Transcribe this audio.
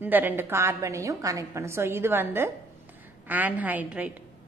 இந்த ரெண்டு கார்பனையும் கனெக்ட் பண்ணும். ஸோ இது வந்து ஆன்ஹைட்ரைட்.